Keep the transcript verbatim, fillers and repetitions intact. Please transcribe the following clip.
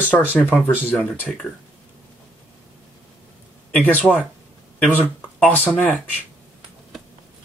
Star C M Punk versus The Undertaker. And guess what? It was an awesome match.